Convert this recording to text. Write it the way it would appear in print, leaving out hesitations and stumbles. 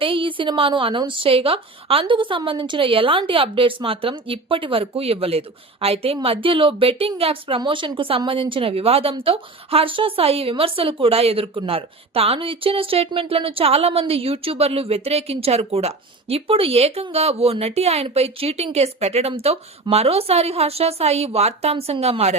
ఈ సినిమాను అనౌన్స్ చేయగా అందుకు సంబంధించిన ఎలాంటి అప్డేట్స్ మాత్రం ఇప్పటి వరకు ఇవ్వలేదు. అయితే మధ్యలో betting apps promotion కు సంబంధించిన వివాదంతో హర్ష సాయి విమర్శలు కూడా ఎదుర్కొన్నారు. తాను ఇచ్చిన స్టేట్మెంట్లను చాలా మంది యూట్యూబర్లు వ్యతిరేకించారు కూడా. ఇప్పుడు ఏకంగా ఓ నటి ఆయనపై చీటింగ్ కేసు పెట్టడంతో మరోసారి హర్ష సాయి వార్తాంశంగా మారారు.